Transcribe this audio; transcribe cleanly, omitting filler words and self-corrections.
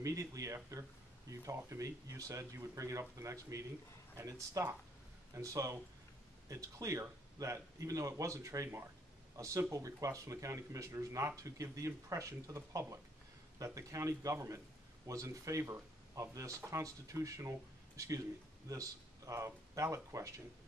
Immediately after you talked to me, you said you would bring it up at the next meeting, and it stopped. And so it's clear that even though it wasn't trademarked, a simple request from the county commissioners not to give the impression to the public that the county government was in favor of this constitutional, excuse me, this ballot question.